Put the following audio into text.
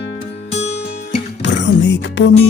Проник поміж.